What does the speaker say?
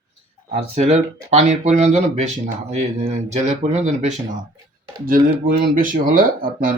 আর সেলের পানির পরিমাণ যেন বেশি না হয়, এই জেলের পরিমাণ যেন বেশি না হয়। জেলের পরিমাণ বেশি হলে আপনার।